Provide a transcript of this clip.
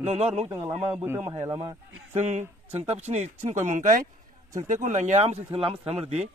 Nor nuk tongo lama, bwtwi mahai lama. Chwng tab chini koimung kai, chwng tei kunu nangya, amo chwng lama swnam rwdi.